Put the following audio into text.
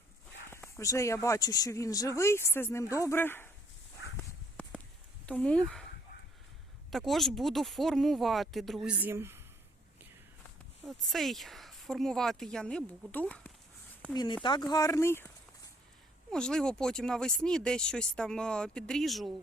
Вже я бачу, що він живий, все з ним добре. Тому також буду формувати, друзі. Цей формувати я не буду. Він і так гарний. Можливо, потім навесні десь щось там підріжу.